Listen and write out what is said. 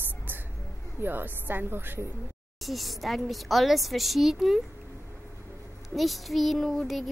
Ja, es ist einfach schön. Es ist eigentlich alles verschieden. Nicht wie nur die.